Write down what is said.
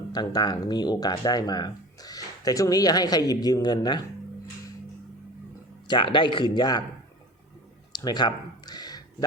ต่างๆ มีโอกาสได้มา แต่ช่วงนี้อย่าให้ใครหยิบยืมเงินนะ จะได้คืนยาก นะครับ